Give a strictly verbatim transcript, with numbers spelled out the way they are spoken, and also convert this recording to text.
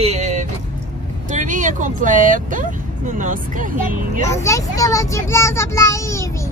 Turminha completa no nosso carrinho. A gente tem uma surpresa pra Ivy.